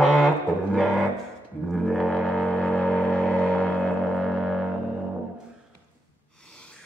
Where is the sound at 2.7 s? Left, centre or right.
Left.